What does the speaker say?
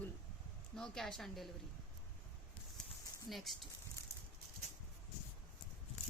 No cash on delivery. Next.